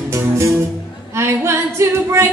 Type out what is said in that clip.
I want to break.